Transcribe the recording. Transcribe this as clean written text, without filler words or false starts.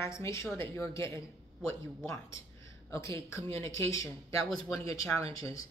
Make sure that you're getting what you want. Okay, communication. That was one of your challenges.